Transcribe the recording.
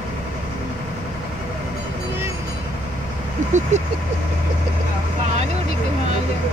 പാല് കുടിക്കും, പാല്.